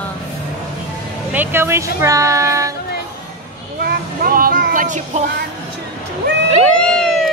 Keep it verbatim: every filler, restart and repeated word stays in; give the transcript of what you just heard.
Make a wish, Frank. One, one, two, three.